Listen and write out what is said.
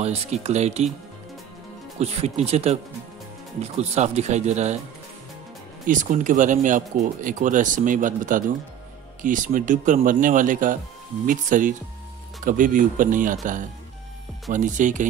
और इसकी क्लैरिटी कुछ फीट नीचे तक बिल्कुल साफ दिखाई दे रहा है। इस कुंड के बारे में आपको एक और रहस्यमयी बात बता दूं कि इसमें डूबकर मरने वाले का मृत शरीर कभी भी ऊपर नहीं आता है, वह नीचे ही कहीं।